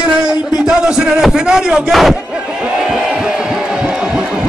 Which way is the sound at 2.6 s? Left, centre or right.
Centre.